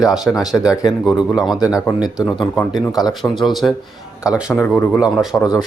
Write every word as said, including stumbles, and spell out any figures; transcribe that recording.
আসেন, এসে দেখেন গরুগুলো। আমাদের এখন নিত্য নতুন কন্টিনিউ কালেকশন চলছে। কালেকশনের গরুগুলো আমরা সরঞ্জাম।